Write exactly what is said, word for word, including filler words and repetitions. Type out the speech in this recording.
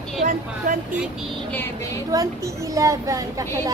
twenty eleven. twenty eleven, kakilala.